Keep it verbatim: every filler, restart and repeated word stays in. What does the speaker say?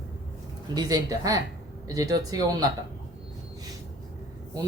ডিজাইনটা। হ্যাঁ, যেটা হচ্ছে গিয়ে ওড়নাটা।